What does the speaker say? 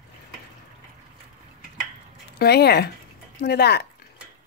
Right here. Look at that.